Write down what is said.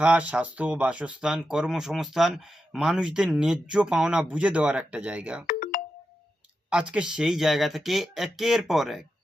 স্বাস্থ্য, বাসস্থান, কর্মসংস্থান, মানুষদের ন্যায্য পাওনা বুঝে দেওয়ার একটা জায়গা। আজকে সেই জায়গা থেকে একের পর এক।